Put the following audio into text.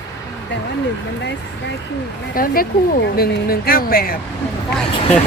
แต่ว่าหนึ่งมันได้คู่ แล้วได้คู่ 1198 198